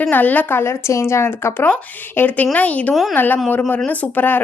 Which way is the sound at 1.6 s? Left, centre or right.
Left.